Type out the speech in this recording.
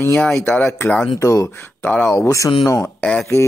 তারা ক্লান্ত, তারা অবসন্ন, একে।